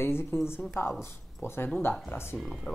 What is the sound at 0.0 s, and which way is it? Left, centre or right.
Speech, left.